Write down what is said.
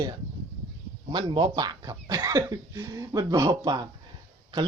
มันบ่ปากครับ มันบ่ปาก